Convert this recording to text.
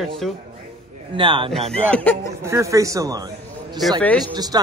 Too? Nah. Pure face alone. Just like, Pure face? Just on.